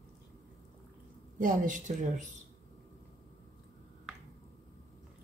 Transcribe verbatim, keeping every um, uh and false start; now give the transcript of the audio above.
Yerleştiriyoruz.